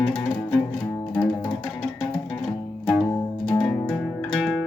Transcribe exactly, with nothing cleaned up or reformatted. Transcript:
(no speech)